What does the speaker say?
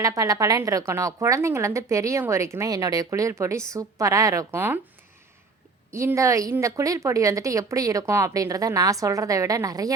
பல பலன்னு இருக்கணும். குழந்தைங்கலேருந்து பெரியவங்க வரைக்குமே என்னுடைய குளியல் பொடி சூப்பராக இருக்கும். இந்த குளியல் பொடி வந்துட்டு எப்படி இருக்கும் அப்படின்றத நான் சொல்கிறத விட நிறைய.